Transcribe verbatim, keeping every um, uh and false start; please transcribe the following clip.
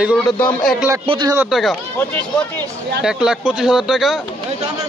এই গরুটার দাম এক লাখ পঁচিশ হাজার টাকা। এক লাখ পঁচিশ হাজার টাকা।